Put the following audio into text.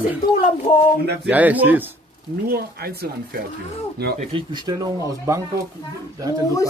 ตู้ลำโพง Und das sind Ja, ich seh's. nur Einzelanfertigungen. Ja. Der kriegt Bestellungen aus Bangkok, da hat er so